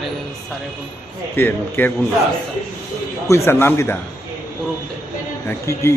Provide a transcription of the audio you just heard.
স্যারে ফোন। কে কে কোন কোন স্যার, নাম কিতা? অরূপ দে। হ্যাঁ, কি কি?